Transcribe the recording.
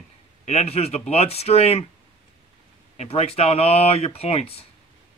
It enters the bloodstream and breaks down all your points.